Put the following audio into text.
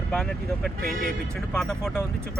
Bonnet ఇది ఒకటి paint చేయించండి. పాత ఫోటో ఉంది.